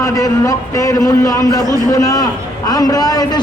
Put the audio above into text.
আমাদের রক্তের মূল্য আমরা বুঝবো না। আমরা এদেশে।